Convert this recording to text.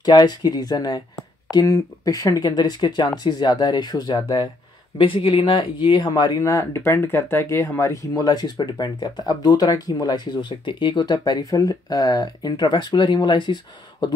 क्या इसकी रीज़न है, किन पेशेंट के अंदर इसके चांसेस ज़्यादा है, रेशो ज़्यादा है। बेसिकली ना ये हमारी ना डिपेंड करता है कि हमारी हीमोलाइसिस पर डिपेंड करता है। अब दो तरह की हीमोलाइसिस हो सकती है, एक होता है peripheral intravascular haemolysis और।